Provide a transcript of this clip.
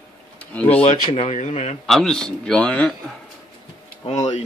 We'll let you know you're the man. I'm just enjoying it. I want to let you